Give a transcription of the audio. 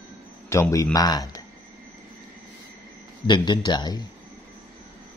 Don't be mad. Đừng đến trễ.